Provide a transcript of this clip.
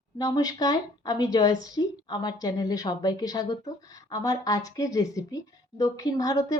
নমস্কার, আমি জয়শ্রী। আমার চ্যানেলে সবাইকে স্বাগত। আমার আজকের রেসিপি দক্ষিণ ভারতের।